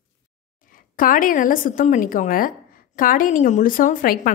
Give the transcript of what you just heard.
காடையை நல்லா சுத்தம் பண்ணிக்கோங்க. காடையை நீங்கள் முழுசாகவும் ஃப்ரை பண்ண.